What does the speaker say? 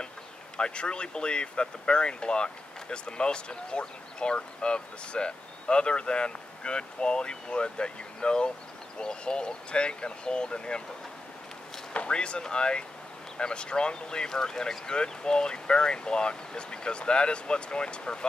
I truly believe that the bearing block is the most important part of the set, other than good quality wood that you know will take and hold an ember. The reason I am a strong believer in a good quality bearing block is because that is what's going to provide.